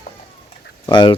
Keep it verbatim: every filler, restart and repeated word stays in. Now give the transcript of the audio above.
আর।